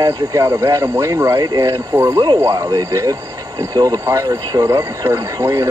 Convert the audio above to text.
Magic out of Adam Wainwright, and for a little while they did, until the Pirates showed up and started swinging.